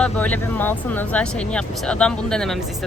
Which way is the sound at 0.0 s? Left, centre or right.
Centre.